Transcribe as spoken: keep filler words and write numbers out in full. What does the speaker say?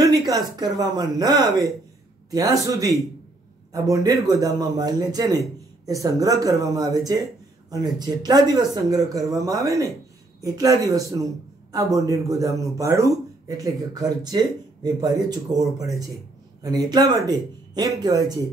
નિકાસ કરવામાં ન આવે ત્યાં સુધી આ બોન્ડેડ ગોદામમાં માલને છે ને એ સંગ્રહ કરવામાં આવે છે અને જેટલા દિવસ સંગ્રહ કરવામાં આવે ને એટલા દિવસનું આ બોન્ડેડ ગોદામનું ભાડું એટલે કે ખર્ચ છે વેપારીએ ચૂકવવો પડે છે. અને એટલા માટે એમ કહેવાય છે.